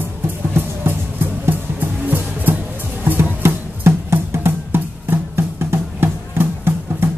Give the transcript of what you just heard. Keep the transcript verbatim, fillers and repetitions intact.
(no speech)